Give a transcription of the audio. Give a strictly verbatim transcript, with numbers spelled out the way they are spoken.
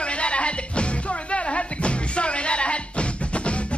Sorry that I had to. Sorry that I had to. Sorry that I had.